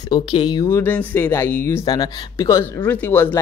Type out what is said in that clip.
Okay, you wouldn't say that you used another, because Rhuthee was